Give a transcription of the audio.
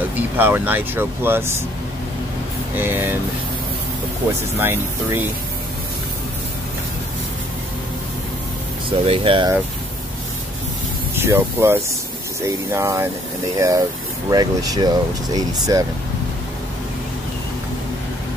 V-Power Nitro Plus, and of course it's 93. So they have Shell Plus, which is 89, and they have regular Shell, which is 87.